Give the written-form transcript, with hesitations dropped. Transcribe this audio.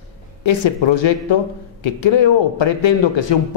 Ese proyecto que creo o pretendo que sea un